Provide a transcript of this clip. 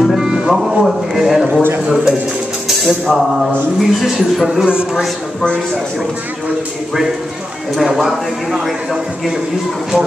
Roman Moorhead and the Voices of Faith. If musicians from New Inspiration of Praise out of Gilberton, Georgia, get ready. Amen. While they're getting ready, don't forget the musical program.